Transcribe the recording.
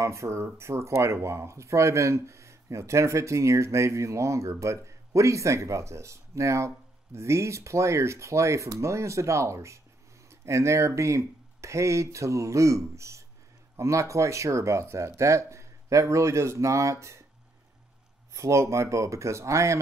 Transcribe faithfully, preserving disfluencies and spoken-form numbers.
For, for quite a while. It's probably been, you know, ten or fifteen years, maybe even longer. But what do you think about this? Now, these players play for millions of dollars, and they're being paid to lose. I'm not quite sure about that. That, that really does not float my boat, because I am